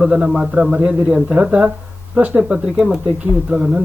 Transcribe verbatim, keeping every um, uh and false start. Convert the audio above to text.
ನೋಡೋದನ್ನು ಮಾತ್ರ ಮರೆಯದಿರಿ ಅಂತ ಹೇಳ್ತಾ ಪ್ರಶ್ನೆ ಪತ್ರಿಕೆ ಮತ್ತು ಕೀ ಉತ್ತರಗಳನ್ನು.